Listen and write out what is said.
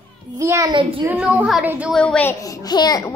Vianna, do you know how to do it with hand?